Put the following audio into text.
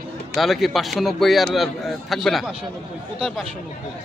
তাহলে কি 590 আর থাকবে না? 590 কোথায় 590?